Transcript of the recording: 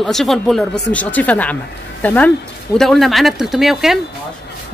القطيفه البولر بس مش قطيفة ناعمة. تمام. وده قلنا معانا ب 300 وكام؟